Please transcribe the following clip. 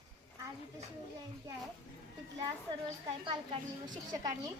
आज इथे शिवजयंती आहे. तिथल्या सर्वच काही पालकांनी व शिक्षकांनी.